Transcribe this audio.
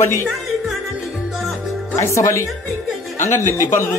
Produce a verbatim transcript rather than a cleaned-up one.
Sabali, a ye sabali, an ka nɛniba ninnu.